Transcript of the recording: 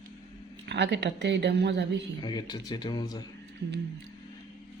আগেরটাতে এটা মজা বেশি। আগেরটা চেয়ে এটা মজা। হুম।